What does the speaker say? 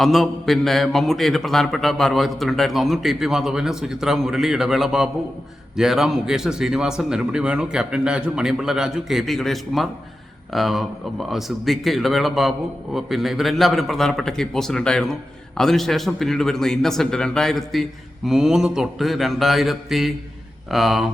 അന്ന് പിന്നെ മമ്മൂട്ടി അതിന്റെ പ്രധാനപ്പെട്ട ഭാരവാഹിത്വത്തിലുണ്ടായിരുന്നു. അന്നും TP Madhavan, Suchitra Murali, Idavela Babu, Jayaram, Mukesh, Sreenivasan, Nedumudi Venu, captain Raju, Maniyanpilla Raju, KB Ganesh Kumar, Siddique, Idavela Babu, പിന്നെ ഇവരെല്ലാവരും പ്രധാനപ്പെട്ട കീ പോസ്റ്റിലുണ്ടായിരുന്നു. അതിനുശേഷം പിന്നീട് വരുന്ന ഇന്നസെൻറ്റ് 2003 തൊട്ട് 2000.